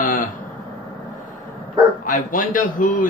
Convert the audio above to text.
I wonder who